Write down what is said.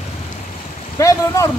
Pedro Norma.